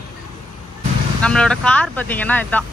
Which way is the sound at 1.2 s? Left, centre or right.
Centre.